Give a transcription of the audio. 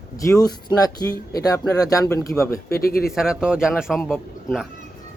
Zeus না কি এটা আপনারা জানবেন কিভাবে? পেডিগ্রি ছাড়া তো জানা সম্ভব না।